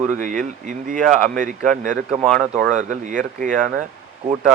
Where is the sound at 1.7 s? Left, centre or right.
Right.